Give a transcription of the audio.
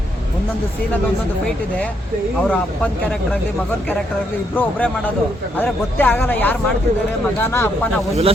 ಒಂದೊಂದು ಸೀನಲ್ಲಿ ಒಂದೊಂದು ಫೈಟ್ ಇದೆ. ಅವರ ಅಪ್ಪನ ಕ್ಯಾರೆಕ್ಟರ್ ಆಗಲಿ, ಮಗನ ಕ್ಯಾರೆಕ್ಟರ್ ಆಗಲಿ, ಇಬ್ರು ಒಬ್ಬರೇ ಮಾಡೋದು. ಆದ್ರೆ ಗೊತ್ತೇ ಆಗಲ್ಲ ಯಾರು ಮಾಡ್ತಿದ್ದಾರೆ, ಮಗನ ಅಪ್ಪನ. ಒಂದು.